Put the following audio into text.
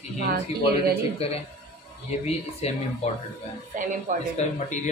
Heels की quality check करें, ये भी सेमी इम्पोर्टेड में है। Semi imported. इसका भी मटेरियल।